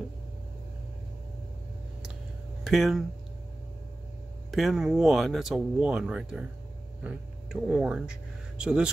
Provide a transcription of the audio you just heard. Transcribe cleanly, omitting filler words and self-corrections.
Pin 1, that's a 1 right there, right, to orange. So this